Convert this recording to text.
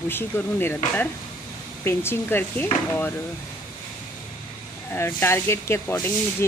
बुशी करूँ निरंतर पिंचिंग करके, और टारगेट के अकॉर्डिंग मुझे।